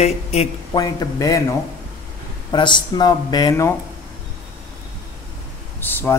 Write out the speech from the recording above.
1.2નો પ્રશ્ન 2નો.